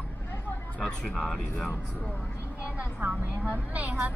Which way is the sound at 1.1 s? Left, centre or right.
Centre.